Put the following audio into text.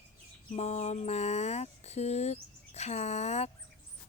มอม้า คึกคัก